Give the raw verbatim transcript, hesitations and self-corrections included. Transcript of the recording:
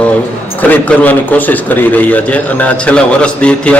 ખરીદ કરવાની કોશિશ કરી રહ્યા છે અને આ છેલ્લા વર્ષ દીથી.